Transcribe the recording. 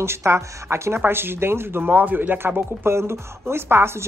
Tá aqui na parte de dentro do móvel, ele acaba ocupando um espaço de